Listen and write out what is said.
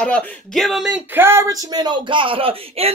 Give them encouragement, oh God, in